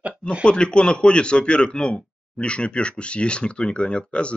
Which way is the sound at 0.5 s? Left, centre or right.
Left.